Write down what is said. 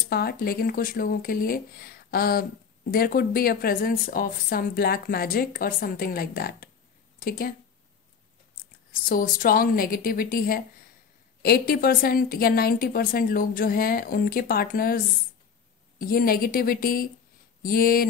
Part, लेकिन कुछ लोगों के लिए there could be a presence of some black magic और something like that, ठीक है। So strong negativity है। 80% या 90% लोग जो हैं उनके पार्टनर्स ये नेगेटिविटी, ये